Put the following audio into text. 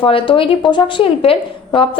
ফলে তৈরি পোশাক শিল্পের রপ্তানি।